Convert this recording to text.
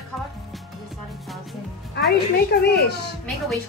Arish, make a wish. Make a wish.